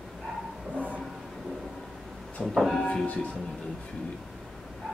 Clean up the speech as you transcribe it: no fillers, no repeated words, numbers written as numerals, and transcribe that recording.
Sometimes you feel it, sometimes you don't feel it.